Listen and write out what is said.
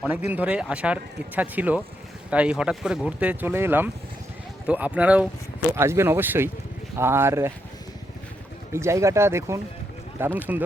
অনেক দিন ধরে আসার ইচ্ছা ছিল, তাই হঠাৎ করে ঘুরতে চলে এলাম। তো আপনারাও তো আসবেন অবশ্যই। আর এই জায়গাটা দেখুন, দারুণ সুন্দর।